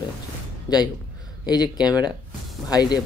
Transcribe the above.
যাই হোক, এই যে ক্যামেরা, ভাই রে।